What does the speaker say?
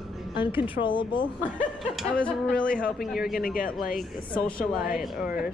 Uncontrollable. I was really hoping you were gonna get like socialite or